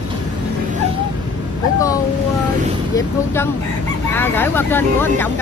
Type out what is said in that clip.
Của cô Diệp Thu Trân gửi qua kênh của anh Trọng.